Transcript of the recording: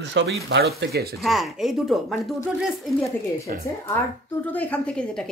সবই ভারত থেকে এসেছে। হ্যাঁ, এই দুটো, মানে দুটো ড্রেস ইন্ডিয়া থেকে এসেছে, আর দুটো তো এখান থেকে যেটা।